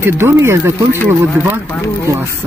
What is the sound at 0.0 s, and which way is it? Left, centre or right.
Speech, right.